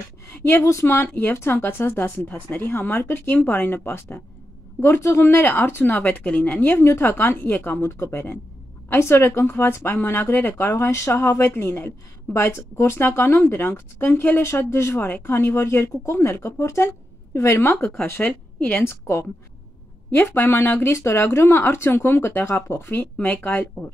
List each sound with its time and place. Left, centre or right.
0.3 s speech: left
5.3 s a woman's voice: left
7.8 s speech: left
18.0 s a woman's voice: left